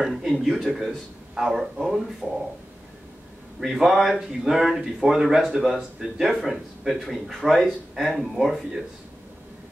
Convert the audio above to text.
In Eutychus our own fall. Revived, he learned before the rest of us the difference between Christ and Morpheus.